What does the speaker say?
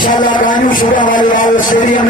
انشاءاللہ گانجو شوٹاں والی بال سٹیڈیم۔